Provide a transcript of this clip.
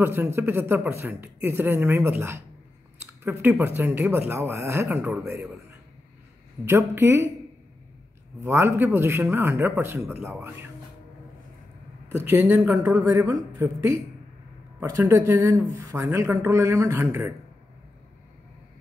Percent से 75% इस range में ही बदला है, 50% ही बदलाव आया है कंट्रोल वेरिएबल में, जबकि वाल्व की पोजीशन में 100% बदलाव आ गया। तो change in control variable 50, percentage change in final control element 100।